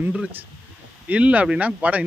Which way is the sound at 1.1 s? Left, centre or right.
Right.